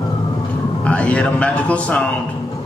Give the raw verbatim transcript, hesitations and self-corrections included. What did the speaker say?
I hear the magical sound.